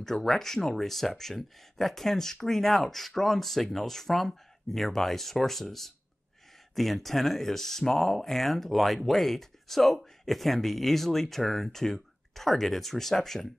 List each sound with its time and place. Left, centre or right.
0.0 s speech: centre